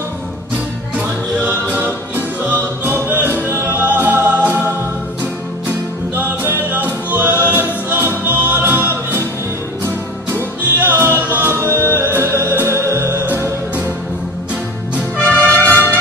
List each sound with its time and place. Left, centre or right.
1.4 s music: right
6.1 s music: right
10.3 s music: right
13.2 s music: right
15.2 s music: left